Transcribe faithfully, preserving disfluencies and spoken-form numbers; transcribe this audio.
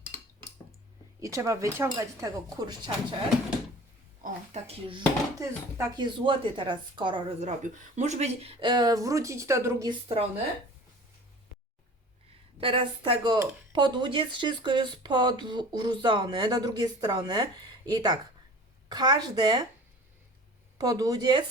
I trzeba wyciągać tego kurczaczek. O, taki żółty, taki złoty teraz kolor zrobił. Muszę być, e, wrócić do drugiej strony. Teraz tego podudziec, wszystko jest podwrócone do drugiej strony. I tak, każdy podudziec.